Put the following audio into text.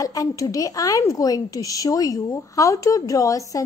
And today I am going to show you how to draw